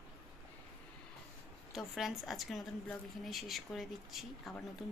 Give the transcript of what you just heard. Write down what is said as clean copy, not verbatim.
তো ফ্রেন্ডস, আজকের মতন ব্লগ এখানে শেষ করে দিচ্ছি। আবার নতুন।